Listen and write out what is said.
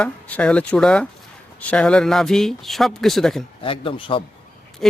শাহিওয়ালের চূড়া, শাহিওয়ালের নাভি, সব কিছু দেখেন। একদম সব।